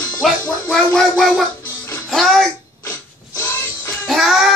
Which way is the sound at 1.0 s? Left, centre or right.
Centre.